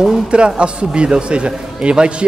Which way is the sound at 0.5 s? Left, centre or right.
Right.